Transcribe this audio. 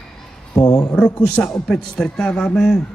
Po roku sa opäť stretávame.